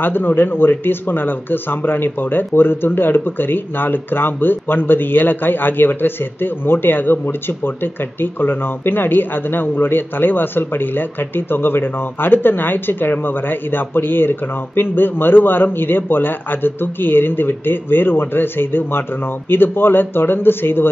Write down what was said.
அதனுடன் ஒரு டீஸ்பூன் அளவுக்கு சாம்பிராணி பவுடர், ஒரு துண்டு அடுப்புக்கறி, 4 கிராம்பு, 9 ஏலக்காய் ஆகியவற்றை சேர்த்து மூட்டையாக முடிச்சு போட்டு கட்டி கொள்ளணும். பின்னாடி அதனை உங்களுடைய தலைவாசல் படியில கட்டி தொங்க விடணும். அடுத்த ஞாயிற்றுக்கிழமை வரை இது அப்படியே இருக்கணும். பின்பு மறுவாரம் இதே போல அதை தூக்கி எறிந்து விட்டு வேறு ஒன்றை செய்து மாற்றணும். இது போல தொடர்ந்து செய்து